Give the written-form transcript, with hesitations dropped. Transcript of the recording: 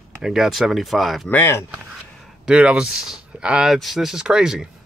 And got 75. Man, dude, this is crazy.